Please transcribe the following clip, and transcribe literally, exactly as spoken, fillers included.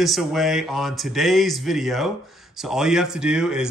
This away on today's video. So all you have to do is